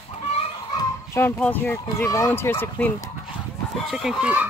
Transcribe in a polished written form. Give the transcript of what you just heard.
John Paul's here because he volunteers to clean the chicken coop.